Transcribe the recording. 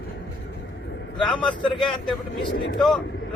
ಗ್ರಾಮಸ್ಥರಿಗೆ ಅಂತ ಹೇಳ್ಬಿಟ್ಟು ಮೀಸಲಿಟ್ಟು.